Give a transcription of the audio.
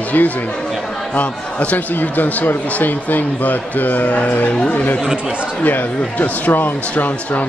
Using. Yeah. Essentially, you've done sort of the same thing, but in a With a twist. Yeah, a strong, strong, strong.